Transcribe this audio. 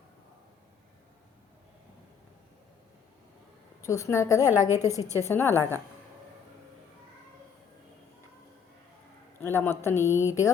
చూస్తున్నారు కదా ఎలాగైతే స్టిచ్ చేసానో అలాగా ఇలా మొత్తం నీట్గా.